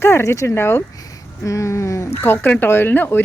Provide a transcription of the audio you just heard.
അറിഞ്ഞിട്ടുണ്ടാവും coconut ഓയിലിന്.